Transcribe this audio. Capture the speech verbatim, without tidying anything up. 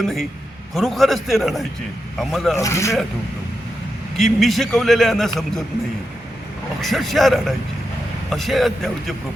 नाही, खरोखरच ते रडायचे. आम्हाला अजूनही आठवतं की मी शिकवलेले यांना समजत नाही, अक्षरशः रडायचे. असे त्यावेळचे प्रो.